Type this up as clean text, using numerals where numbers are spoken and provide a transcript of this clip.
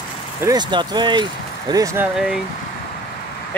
Rist naar 2, rist naar 1.